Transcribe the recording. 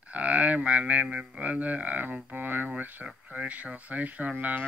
Hi, my name is Linda. I'm a boy with a facial.